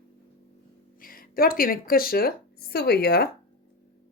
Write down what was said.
4 yemek kaşığı sıvı yağ.